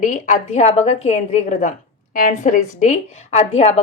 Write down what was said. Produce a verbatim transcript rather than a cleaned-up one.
D അധ്യാപക കേന്ദ്രീകൃതം. Answer is D അധ്യാപക.